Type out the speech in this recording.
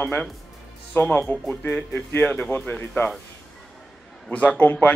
Moi-même sommes à vos côtés et fiers de votre héritage. Vous accompagnez.